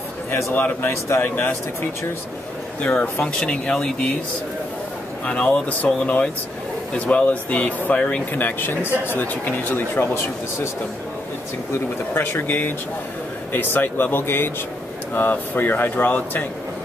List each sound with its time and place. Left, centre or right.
0.3 s speech: left
1.2 s speech: left
2.8 s speech: centre
5.2 s speech: left
8.3 s speech: left
12.1 s speech: left